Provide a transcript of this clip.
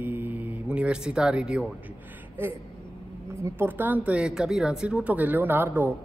Universitari di oggi. È importante capire anzitutto che Leonardo